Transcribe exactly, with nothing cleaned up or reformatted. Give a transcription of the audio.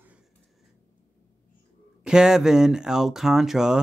Kevin Alcantara.